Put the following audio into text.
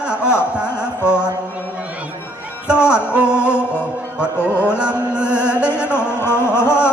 ออกท่าฟอน ซ่อนโอกอดโอลำเดนอ